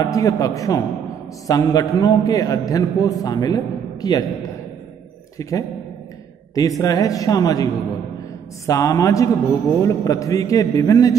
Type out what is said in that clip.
आर्थिक पक्षों, संगठनों के अध्ययन को शामिल किया जाता है। ठीक है। तीसरा है सामाजिक भूगोल। सामाजिक भूगोल पृथ्वी के विभिन्न